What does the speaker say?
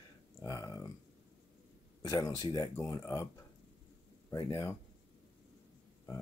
Because I don't see that going up right now.